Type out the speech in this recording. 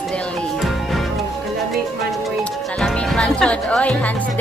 Deli. Kalami man oy. Kalami man jud oy, Hans.